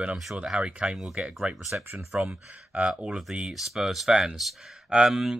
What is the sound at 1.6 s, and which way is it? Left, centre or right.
Speech, centre.